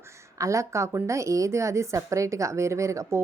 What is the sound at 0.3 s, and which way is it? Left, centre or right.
A woman's voice, right.